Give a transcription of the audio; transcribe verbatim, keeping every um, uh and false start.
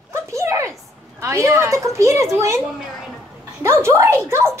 Computers! You Oh, yeah. know what the computers win? No, Jory, don't.